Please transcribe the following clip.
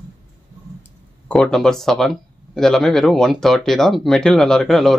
Code number 7. இது எல்லாமே வெறும் 130 தான். மெட்டீரியல் நல்லா இருக்கு, நல்ல ஒரு.